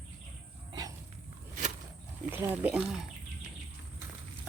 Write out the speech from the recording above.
Grabe ang.